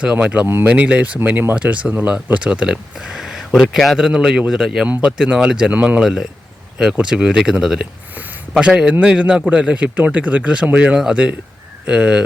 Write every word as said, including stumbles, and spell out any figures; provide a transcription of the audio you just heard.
പുസ്തകമായിട്ടുള്ള many lives many masters എന്നുള്ള പുസ്തകത്തിൽ ഒരു കാതറിൻ എന്നുള്ള യുവതിയുടെ എൺപത്തിനാല് ജന്മങ്ങളിൽ കുറിച്ച് വിവരിക്കുന്നുണ്ട് അതിൽ. പക്ഷേ എന്നിരുന്നാൽ കൂടെ ഹിപ്നോട്ടിക് റിഗ്രഷൻ വഴിയാണ് അത്.